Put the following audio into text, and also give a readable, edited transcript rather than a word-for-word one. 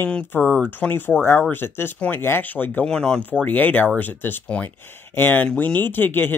For 24 hours at this point, actually going on 48 hours at this point, and we need to get his